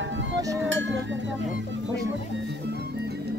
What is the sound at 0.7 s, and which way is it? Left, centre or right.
Music, right.